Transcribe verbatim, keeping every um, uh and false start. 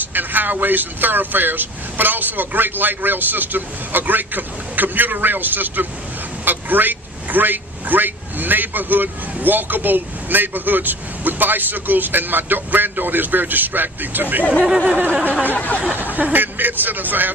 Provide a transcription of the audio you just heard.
And highways and thoroughfares, but also a great light rail system, a great com- commuter rail system, a great, great, great neighborhood, walkable neighborhoods with bicycles, and my do- granddaughter is very distracting to me. In mid-sentence, I have